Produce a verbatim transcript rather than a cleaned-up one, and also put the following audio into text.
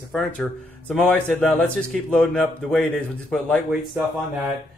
Of furniture. So my wife said, no, let's just keep loading up the way it is. We'll just put lightweight stuff on that.